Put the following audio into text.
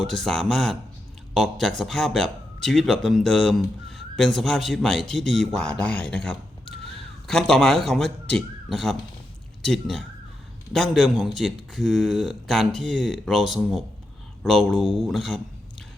จะสามารถ ออกจากสภาพแบบชีวิตแบบเดิมๆเป็นสภาพชีวิตใหม่ที่ดีกว่าได้นะครับ คำต่อมาก็คำว่าจิตนะครับ จิตเนี่ย ดั้งเดิมของจิตคือการที่เราสงบ เรารู้นะครับ